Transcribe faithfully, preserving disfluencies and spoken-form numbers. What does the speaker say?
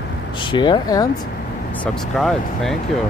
Share and subscribe. Thank you.